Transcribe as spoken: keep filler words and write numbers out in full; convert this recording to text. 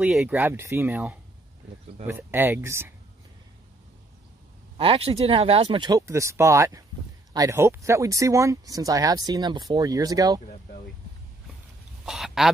A gravid female with eggs. I actually didn't have as much hope for the spot. I'd hoped that we'd see one, since I have seen them before years ago. Look at that belly. Oh,